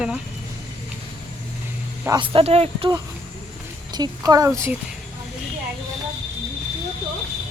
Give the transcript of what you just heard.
না, রাস্তাটা একটু ঠিক করা উচিত।